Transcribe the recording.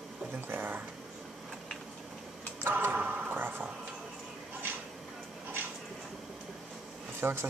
I think they are. Goddamn gravel. I feel like